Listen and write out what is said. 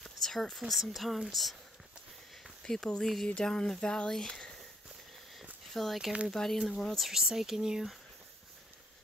It's hurtful sometimes. People leave you down in the valley. You feel like everybody in the world's forsaken you.